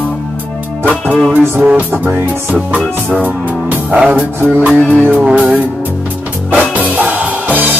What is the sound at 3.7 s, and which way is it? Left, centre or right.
Music, right.